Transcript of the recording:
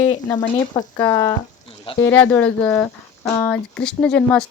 ನಮ್ಮ ಮನೆ ಪಕ್ಕ ಏರಿಯಾದೊಳಗೆ ಕೃಷ್ಣ.